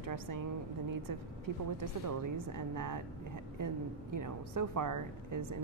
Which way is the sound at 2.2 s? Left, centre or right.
Right.